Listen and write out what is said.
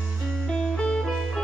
(no speech)